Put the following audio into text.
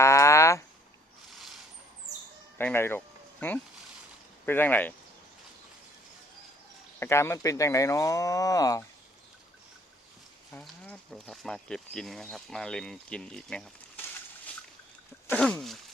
จังไหนลูกหึ เป็นจังไหน อาการมันเป็นจังไหนเนาะ ดูครับมาเก็บกินนะครับ มาเล็มกินอีกนะครับ